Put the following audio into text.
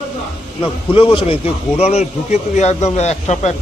না, খুলে বসে নেই, তুই গোডাউনে ঢুকে তুই একদম একটা।